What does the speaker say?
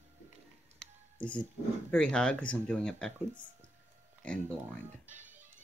This is very hard because I'm doing it backwards and blind.